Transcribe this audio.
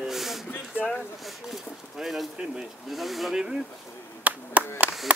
Ouais, il a une prime, oui. Vous l'avez vu?